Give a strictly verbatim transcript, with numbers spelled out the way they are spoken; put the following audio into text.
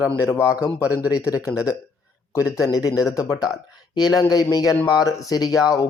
நிர்வாகம் பரிந்துரைத்திருக்கின்றது. குறித்த நிதி நிறுத்தப்பட்டால் இலங்கை, மியன்மார், சிரியா,